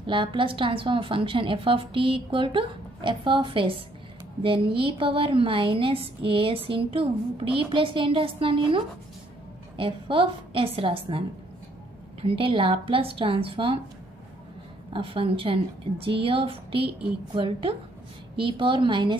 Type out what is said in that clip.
Laplace transform function f of t equal to F of s, then e power minus as into, ఇప్పుడు ఈ ప్లేస్లో ఏం రాస్తున్నాను నేను? F of yes రాస్తున్నాను. అంటే Laplace transform of function g of t equal to e power minus.